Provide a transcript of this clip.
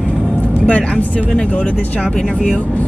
But I'm still gonna go to this job interview.